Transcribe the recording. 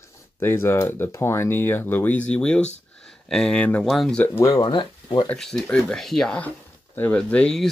These are the Pioneer Louisii wheels, and the ones that were on it were actually over here. They were these.